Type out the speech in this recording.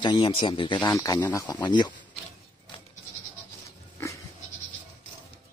Cho anh em xem thử cái ram cành nó là khoảng bao nhiêu.